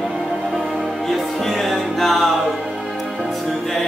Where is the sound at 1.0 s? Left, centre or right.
Centre.